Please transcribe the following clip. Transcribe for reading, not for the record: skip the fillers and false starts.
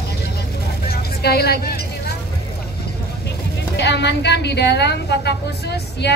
Sekali lagi, inilah diamankan di dalam kotak khusus.